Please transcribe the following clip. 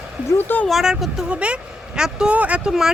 দ্রুত অর্ডার করতে হবে। এত এত।